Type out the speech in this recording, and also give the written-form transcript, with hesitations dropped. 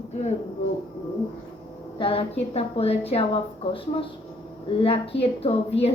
Ta rakieta poleciała w kosmos. Rakieto.